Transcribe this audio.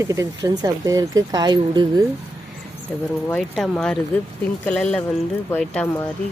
கிட்ட ஃப்ரெண்ட்ஸ் அப்படியே இருக்குது, காய் விடுது. இது பாருங்க, ஒயிட்டாக மாறுது. பிங்க் கலரில் வந்து ஒயிட்டாக மாறி.